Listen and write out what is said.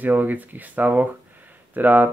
Fyziologických stavoch, teda.